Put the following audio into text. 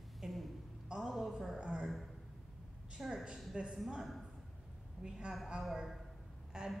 In all over our church this month, we have our